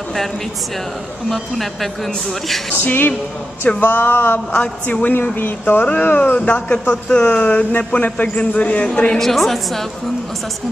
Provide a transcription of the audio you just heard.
Permiți, mă pune pe gânduri. Și ceva acțiuni în viitor, dacă tot ne pune pe gânduri training-ul? O să spun.